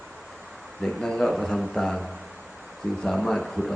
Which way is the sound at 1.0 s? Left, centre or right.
Centre.